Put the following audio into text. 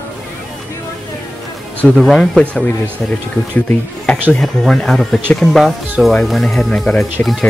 So the ramen place that we decided to go to, they actually had run out of the chicken broth, so I went ahead and I got a chicken teriyaki.